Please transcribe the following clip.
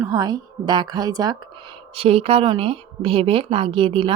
হয় দেখাই যাক, সেই কারণে ভেবে লাগিয়ে দিলাম।